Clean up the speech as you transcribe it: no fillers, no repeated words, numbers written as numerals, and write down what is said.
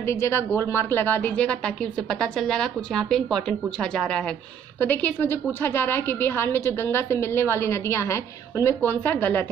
दीजिएगा, गोल मार्क लगा दीजिएगा, ताकि उसे पता चल जाएगा कुछ यहाँ पे इंपॉर्टेंट पूछा जा रहा है। तो देखिए इसमें जो पूछा जा रहा है कि बिहार में जो गंगा से मिलने वाली नदियां हैं उनमें कौन सा गलत है।